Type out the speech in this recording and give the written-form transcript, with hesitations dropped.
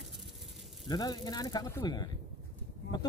Lha ta ngene gak metu ngene. Metu.